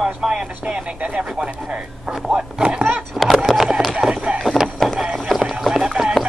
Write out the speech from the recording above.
Was my understanding that everyone had heard. Heard what? Bird, bird, bird, bird, bird, bird, bird, bird.